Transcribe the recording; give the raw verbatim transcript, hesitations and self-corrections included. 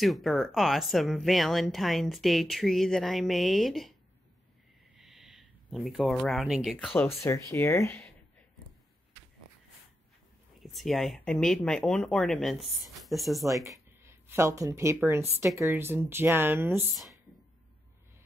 Super awesome Valentine's Day tree that I made. Let me go around and get closer here. You can see I, I made my own ornaments. This is like felt and paper and stickers and gems.